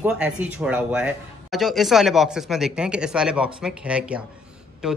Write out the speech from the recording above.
को ऐसे ही छोड़ा हुआ है। जो इस वाले बॉक्सेस में देखते हैं कि इस वाले बॉक्स में है क्या। तो।